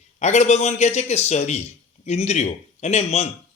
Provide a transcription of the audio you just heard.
આગળ ભગવાન કહે છે કે શરીર, ઇન્દ્રિયો અને મન.